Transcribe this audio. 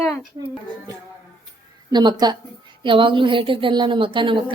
ನಮ್ಮ ಅಕ್ಕ ಯಾವಾಗಲೂ ಹೇಳ್ತಿರ್ತೇನಲ್ಲ, ನಮ್ಮ ಅಕ್ಕ ನಮ್ಮ ಅಕ್ಕ.